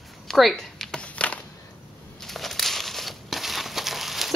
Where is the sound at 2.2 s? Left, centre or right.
Centre.